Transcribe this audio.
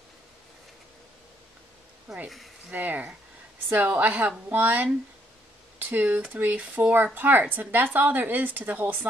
Right there. So I have 1, 2, 3, 4 parts, and that's all there is to the whole song.